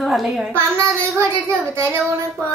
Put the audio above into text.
ভালোই হয়। পাবনা 2 ঘর যেতে হবে, তাইলে অনেক।